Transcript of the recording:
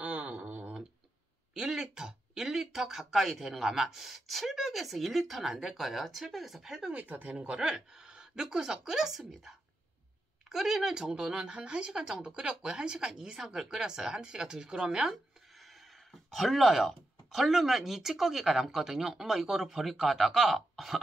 1리터 가까이 되는 거 아마 700에서 1리터는 안 될 거예요. 700에서 800m 되는 거를 넣고서 끓였습니다. 끓이는 정도는 한 1시간 정도 끓였고요. 1시간 이상을 끓였어요. 1시간, 2시간. 그러면 걸러요. 걸르면 이 찌꺼기가 남거든요. 엄마 이거를 버릴까 하다가.